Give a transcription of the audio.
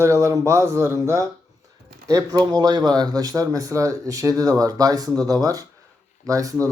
Bataryaların bazılarında EPROM olayı var arkadaşlar. Mesela şeyde de var. Dyson'da da var. Dyson'da.